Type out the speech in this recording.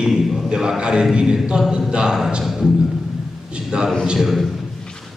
Inimilor, de la care vine toată darea cea bună și darul cel.